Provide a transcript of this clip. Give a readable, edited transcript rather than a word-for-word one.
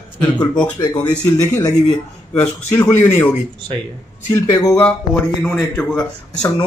बिल्कुल box pack होगी, seal देखिए लगी हुई है, सील खुली हुई नहीं होगी, सही है, सील पैक होगा और ये नॉन एक्टिव होगा। अच्छा।